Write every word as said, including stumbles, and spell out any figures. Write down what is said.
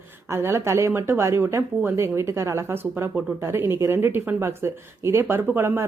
அதனால தலையை மட்டும் வாரி விட்டேன். பூ வந்து எங்கள் வீட்டுக்காரர் அழகாக சூப்பராக போட்டு விட்டாரு. இன்னைக்கு ரெண்டு டிஃபன் பாக்ஸ். இதே பருப்பு குழம்பா.